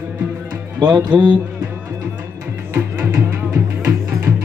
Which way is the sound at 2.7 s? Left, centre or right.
Right.